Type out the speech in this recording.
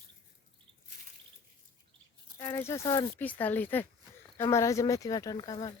તારે જો 6:45 થઈ, અમારા આજે મેથી વાટવાનું કામ હાલે.